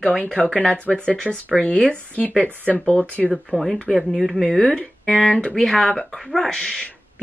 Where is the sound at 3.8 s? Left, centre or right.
Left.